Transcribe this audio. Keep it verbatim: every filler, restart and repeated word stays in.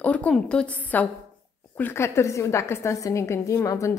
Oricum, toți s-au culcat târziu, dacă stăm să ne gândim, având